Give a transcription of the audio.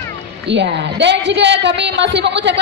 Ya, dan juga kami masih mengucapkan